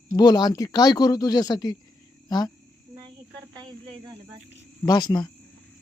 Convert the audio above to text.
बोल आणखी काय करू तुझ्यासाठी? हा. नाही करता, हेच लय झालं बस. बास ना.